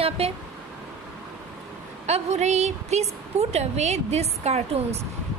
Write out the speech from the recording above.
यहाँ पे। अब हो रही please put away this cartoons.